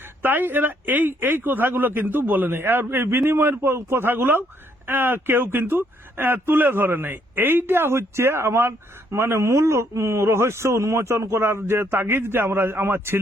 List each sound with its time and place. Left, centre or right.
0.2 s a man's voice: right